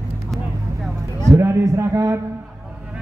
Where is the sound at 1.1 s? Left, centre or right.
Right.